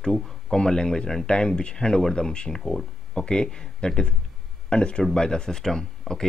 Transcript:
To common language runtime, which hand over the machine code, okay, that is understood by the system. Okay.